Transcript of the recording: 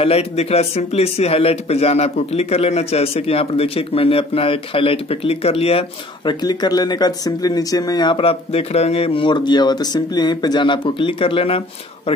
Highlight दिख रहा है, सिंपली इसी हाईलाइट पे जाना, आपको क्लिक कर लेना चाहिए। जैसे कि यहाँ पर देखिए कि मैंने अपना एक हाईलाइट पे क्लिक कर लिया है और क्लिक कर लेने के बाद सिंपली नीचे में यहाँ पर आप देख रहे होंगे मोर दिया हुआ, तो सिंपली यहीं पे जाना, आपको क्लिक कर लेना। और